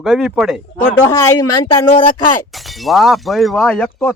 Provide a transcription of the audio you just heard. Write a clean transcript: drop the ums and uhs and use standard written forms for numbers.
ગવી પડે. તો ડોહા, આવી માનતા ન રખાય. વાહ ભાઈ વાહ, એક તો.